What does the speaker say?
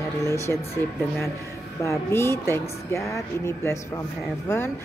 Relationship dengan babi, thanks God, ini blessed from heaven.